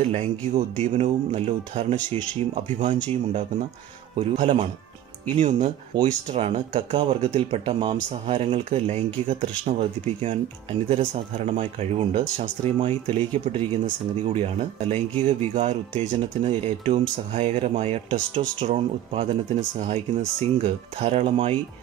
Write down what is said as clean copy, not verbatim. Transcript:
ലൈംഗിക ഉദ്ദീപനവും നല്ല ഉദ്ധാരണശേഷിയും അഭിവാഞ്ചയും ഉണ്ടാക്കുന്ന ഒരു ഫലമാണ്. ഇനിയൊന്ന് ഓയിസ്റ്ററാണ്. കക്കാ വർഗത്തിൽപ്പെട്ട മാംസാഹാരങ്ങൾക്ക് ലൈംഗിക തൃഷ്ണ വർദ്ധിപ്പിക്കാൻ അനിതര സാധാരണമായ കഴിവുണ്ട്. ശാസ്ത്രീയമായി തെളിയിക്കപ്പെട്ടിരിക്കുന്ന സംഗതി കൂടിയാണ്. ലൈംഗിക വികാര ഉത്തേജനത്തിന് ഏറ്റവും സഹായകരമായ ടെസ്റ്റോസ്റ്ററോൺ ഉത്പാദനത്തിന് സഹായിക്കുന്ന സിങ്ക് ധാരാളമായി